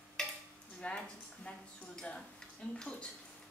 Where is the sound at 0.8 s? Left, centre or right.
Centre.